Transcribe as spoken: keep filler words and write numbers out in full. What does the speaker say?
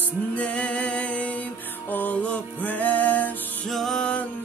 Name, all oppression.